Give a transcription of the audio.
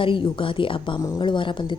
ಯುಗಾದಿ ಹಬ್ಬ ಮಂಗಳವಾರ ಬಂದಿದೆ.